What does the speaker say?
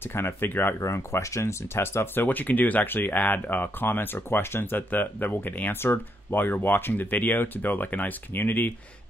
to kind of figure out your own questions and test stuff. So what you can do is actually add comments or questions that will get answered while you're watching the video to build like a nice community.